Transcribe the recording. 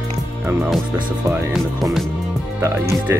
And I'll specify in the comment that I used it.